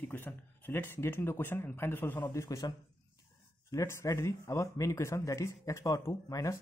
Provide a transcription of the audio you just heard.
Equation. So let's get into the question and find the solution of this question. So let's write the our main equation, that is x power 2 minus.